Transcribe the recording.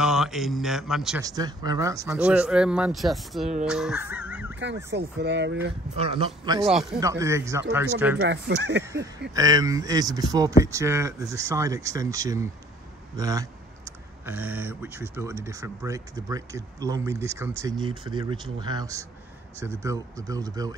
Are in Manchester. Whereabouts? Manchester. We're in Manchester, kind of Salford area. All right, not the exact postcode. Here's the before picture. There's a side extension there, which was built in a different brick. The brick had long been discontinued for the original house, so the builder built